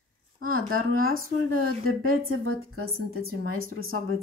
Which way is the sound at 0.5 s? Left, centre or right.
Right.